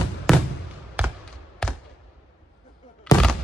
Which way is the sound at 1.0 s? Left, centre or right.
Centre.